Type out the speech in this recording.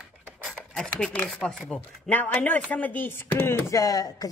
as quickly as possible. Now, I know some of these screws, because